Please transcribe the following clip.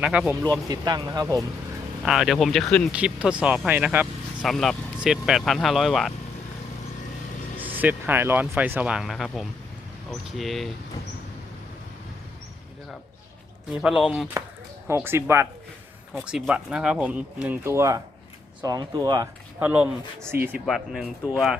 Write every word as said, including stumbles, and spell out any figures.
นะครับผมรวมติดตั้งนะครับผม อ่าเดี๋ยวผมจะขึ้นคลิปทดสอบให้นะครับสำหรับเซต แปดพันห้าร้อย วัตต์ เซตหายร้อนไฟสว่างนะครับผม โอเค นี่นะครับ มีพัดลม หกสิบ วัตต์ หกสิบ วัตต์นะครับผม หนึ่ง ตัว สอง ตัว พัดลม สี่สิบ วัตต์ หนึ่ง ตัว